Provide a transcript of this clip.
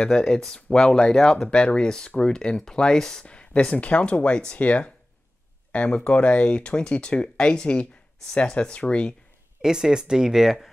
That it's well laid out, the battery is screwed in place. There's some counterweights here, and we've got a 2280 SATA 3 SSD there.